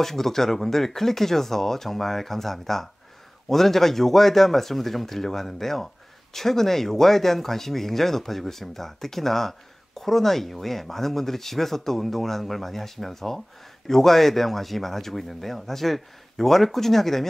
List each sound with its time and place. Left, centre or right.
0.0 s speech: centre